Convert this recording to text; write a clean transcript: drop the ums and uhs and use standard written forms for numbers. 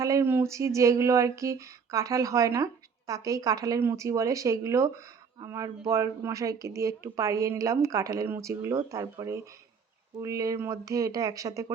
কাঁঠালের মুচি যেগুলো আর কি কাঁঠাল হয় না তাকেই কাঁঠালের মুচি বলে, সেগুলো আমার বর মশাইকে দিয়ে একটু পাড়িয়ে নিলাম কাঁঠালের মুচিগুলো। তারপরে কুলের মধ্যে এটা একসাথে করে।